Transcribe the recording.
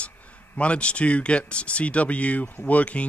Managed to get CW working.